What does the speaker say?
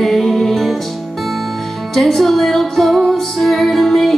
Dance a little closer to me.